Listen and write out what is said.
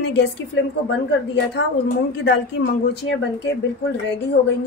मैंने गैस की फ्लेम को बंद कर दिया था और मूंग की दाल की मंगोचियाँ बनके बिल्कुल रेडी हो गई।